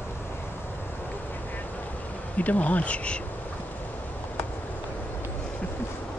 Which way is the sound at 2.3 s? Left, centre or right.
Left.